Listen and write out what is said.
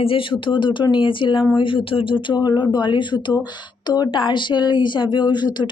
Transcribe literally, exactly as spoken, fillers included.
যে সুতো দুটো নিয়েছিলাম, ওই সুতো দুটো হলো ডলি সুতো। তো টার্সেল হিসাবে ওই সুতোটা।